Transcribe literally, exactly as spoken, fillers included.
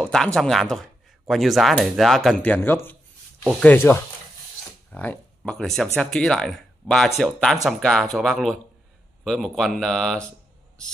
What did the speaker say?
Tám trăm ngàn thôi. Coi như giá này giá cần tiền gấp. Ok chưa? Đấy, bác có thể xem xét kỹ lại này. ba triệu tám trăm k cho bác luôn. Với một con uh,